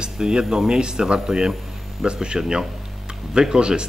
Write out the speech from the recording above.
Jest jedno miejsce, warto je bezpośrednio wykorzystać.